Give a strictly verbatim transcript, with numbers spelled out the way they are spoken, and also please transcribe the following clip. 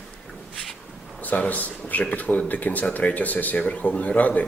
Зараз вже підходить до кінця третя сесія Верховної Ради.